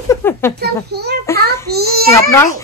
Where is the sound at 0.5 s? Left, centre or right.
Right.